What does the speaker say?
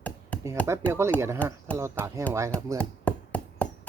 นี่ครับแป๊บเดียวก็ละเอียดนะฮะถ้าเราตากแห้งไว้ครับเพื่อน